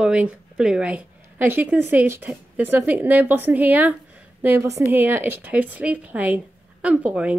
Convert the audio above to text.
Boring Blu-ray. As you can see, there's nothing, no embossing here, no embossing here. It's totally plain and boring.